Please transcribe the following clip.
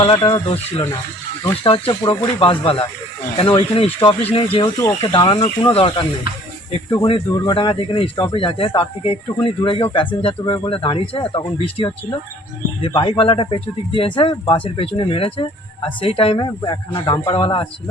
ওয়ালাটারও দোষ ছিল না, দোষটা হচ্ছে পুরোপুরি বাসওয়ালা। কেন ওইখানে স্টপেজ নেই যেহেতু, ওকে দাঁড়ানোর কোনো দরকার নেই। একটুখানি দুর্ঘটনা যেখানে স্টপেজ আছে তার থেকে একটুখানি দূরে গিয়েও প্যাসেঞ্জার তুলবে বলে দাঁড়িয়েছে। তখন বৃষ্টি হচ্ছিলো, যে বাইকওয়ালাটা পেছন দিক দিয়ে এসে বাসের পেছনে মেরেছে। আর সেই টাইমে একখানা ডাম্পারওয়ালা আসছিলো।